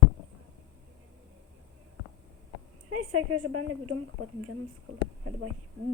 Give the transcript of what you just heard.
Neyse arkadaşlar, ben de videomu kapatayım. Canım sıkıldı. Hadi bay.